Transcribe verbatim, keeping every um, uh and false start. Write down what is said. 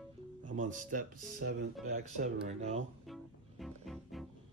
I'm on step seven, back seven right now.